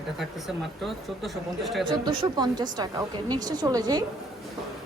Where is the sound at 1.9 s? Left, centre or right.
Centre.